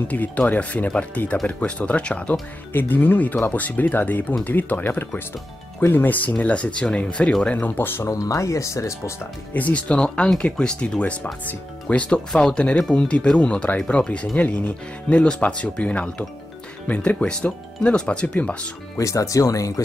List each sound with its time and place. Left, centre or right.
0.1 s speech: left
2.7 s speech: left
8.0 s speech: left
9.5 s speech: left
18.9 s speech: left